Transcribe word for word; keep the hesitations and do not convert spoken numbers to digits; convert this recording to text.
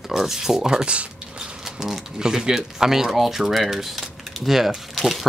Or full arts. Well, we should get I mean, four ultra rares. Yeah, full.